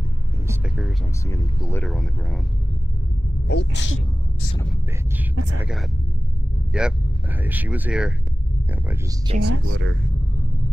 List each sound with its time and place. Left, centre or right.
0.5 s a sound: centre
1.3 s speech: centre
3.4 s speech: left
5.6 s speech: centre
9.4 s speech: right